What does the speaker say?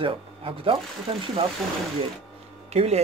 0 هكذا، وتنمشي مع السنتيم ديالي. كيولي.